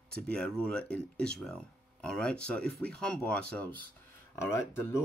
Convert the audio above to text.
to be a ruler in Israel. All right, so if we humble ourselves, all right, the